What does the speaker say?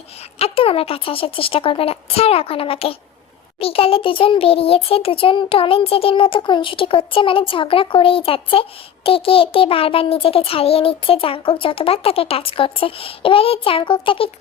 একদম আমার কাছে আসার চেষ্টা করবে না, ছাড়ো এখন আমাকে। বিকালে দুজন বেরিয়েছে, দুজন টম এন্ড জেরির মতো খুনসুটি করছে, মানে ঝগড়া করেই যাচ্ছে। তেকে তে বারবার নিজেকে ছাড়িয়ে নিচ্ছে, জাংকুক যতবার তাকে টাচ করছে। এবারে জাংকুক তাকে